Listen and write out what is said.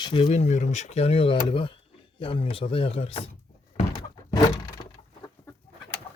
Işığı bilmiyorum. Işık yanıyor galiba. Yanmıyorsa da yakarız.